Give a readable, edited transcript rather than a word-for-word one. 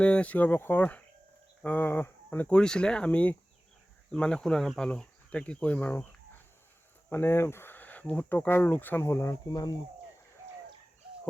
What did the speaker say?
চিঞৰ বাখৰ মানে কৰিছিলে, আমি মানে শুনা নাপালোঁ। এতিয়া কি কৰিম আৰু, মানে বহুত টকাৰ লোকচান হ'ল আৰু কিমান।